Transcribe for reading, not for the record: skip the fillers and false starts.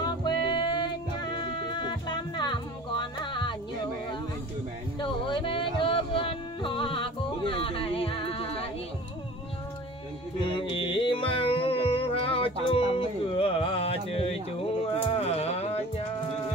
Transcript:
Quê nhà lắm năm còn nhiều đôi bên vườn hoa cũng hay. Ý mang hao chung cửa chơi chung nhà.